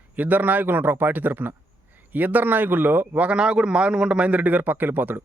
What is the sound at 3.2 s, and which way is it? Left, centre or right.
A man's voice, centre.